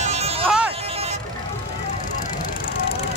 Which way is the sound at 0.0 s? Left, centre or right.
Centre.